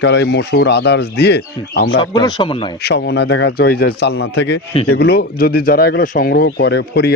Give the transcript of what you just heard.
কালাই, মসুর, আদার্স দিয়ে আমরা সবগুলোর সমন্বয়। সমন্বয় দেখা যাচ্ছে ওই যে চালনা থেকে এগুলো যদি যারা এগুলো সংগ্রহ করে।